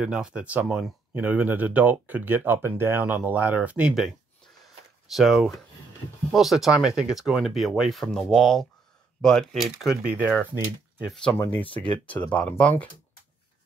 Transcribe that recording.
Enough that someone, even an adult, could get up and down on the ladder if need be. So most of the time I think it's going to be away from the wall, but it could be there if someone needs to get to the bottom bunk.